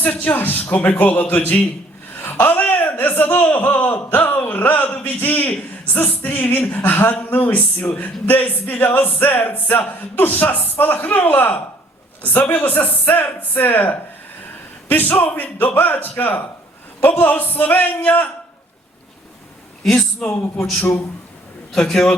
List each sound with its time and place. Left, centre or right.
0.0 s a man's voice: left
2.1 s a sound: left
3.8 s a man's voice: left
19.9 s speech: centre